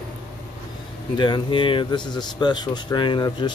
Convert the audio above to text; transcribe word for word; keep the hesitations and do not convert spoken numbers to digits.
And down here, this is a special strain I've just